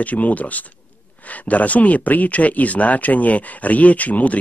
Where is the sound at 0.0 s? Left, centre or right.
Left.